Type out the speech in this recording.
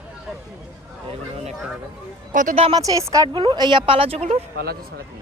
এরকম ধরনের একটা হবে। কত দাম আছে স্কার্টগুলো, ইয়া পালাজোগুলোর? পালাজো 350।